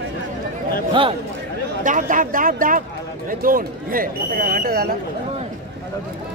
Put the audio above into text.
हा, दाब दाब दाब दाब. हे दोन घे. आता काय घंटा झाला.